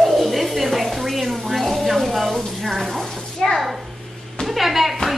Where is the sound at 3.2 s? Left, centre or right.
Left.